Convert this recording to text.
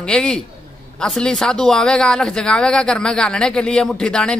मांगेगी। असली साधु आवेगा, अलख जगावेगा, घर में घालने के लिए मुट्ठी दाने।